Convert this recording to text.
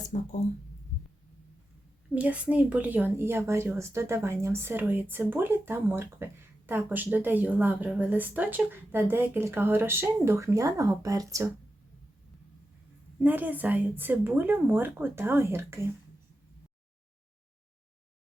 Смаком. М'ясний бульйон я варю з додаванням сирої цибулі та моркви. Також додаю лавровий листочок та декілька горошин духмяного перцю. Нарізаю цибулю, моркву та огірки.